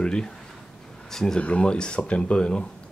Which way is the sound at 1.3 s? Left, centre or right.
Left.